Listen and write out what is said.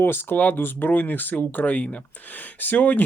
Складу Збройних сил України. Сьогодні.